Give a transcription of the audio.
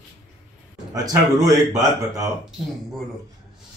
अच्छा गुरु, एक बात बताओ। बोलो।